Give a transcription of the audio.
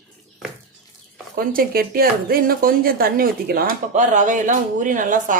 கொஞ்சம் கெட்டியாக இருக்குது, இன்னும் கொஞ்சம் தண்ணி ஊற்றிக்கலாம். இப்போ பாரு, ரவையெல்லாம் ஊறி நல்லா.